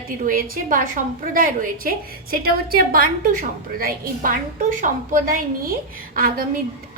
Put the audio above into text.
রয়েছে বা সম্প্রদায় রয়েছে, সেটা হচ্ছে বান্টু সম্প্রদায়। এই বান্টু সম্প্রদায় নিয়ে আগামী